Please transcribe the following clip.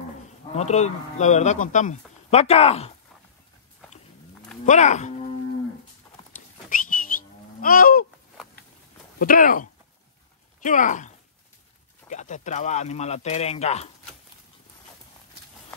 Nosotros, la verdad, contamos. ¡Vaca! ¡Fuera! ¡Au! ¡Potrero! ¡Chiva! Quédate trabada, animal la terenga.